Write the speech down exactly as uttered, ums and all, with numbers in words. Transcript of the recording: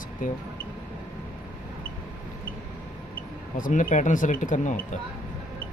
सकते हो। बस हमने पैटर्न सेलेक्ट करना होता है।